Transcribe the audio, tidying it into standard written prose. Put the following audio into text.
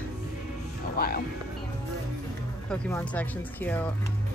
A while. Pokemon section's cute.